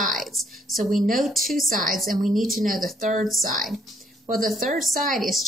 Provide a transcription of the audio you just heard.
So we know two sides and we need to know the third side. Well, the third side is